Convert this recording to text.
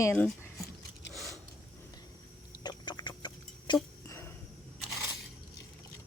Chuk, chuk, chuk, chuk.